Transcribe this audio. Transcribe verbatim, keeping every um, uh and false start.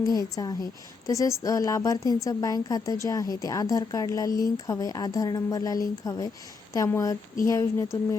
घ्यायचं आहे. तसेच लाभार्थींचं बँक खातं जे आहे ते आधार कार्डला लिंक हवे, आधार नंबरला लिंक हवे, त्यामुळं ह्या योजनेतून मिळ.